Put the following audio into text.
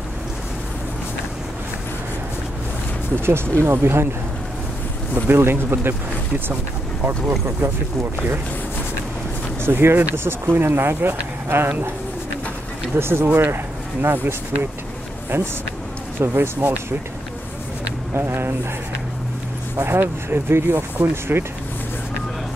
It's just, you know, behind the buildings, but they did some artwork or graphic work here. So here, this is Queen and Niagara, and this is where Niagara Street ends. It's a very small street, and I have a video of Queen Street.